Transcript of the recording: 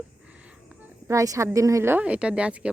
প্রায় 7 দিন হইলো, এটা দিয়ে আজকে।